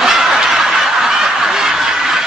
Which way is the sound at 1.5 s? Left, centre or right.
Centre.